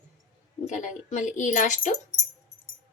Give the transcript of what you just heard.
ఇంకా అలాగే మళ్ళీ ఈ లాస్ట్.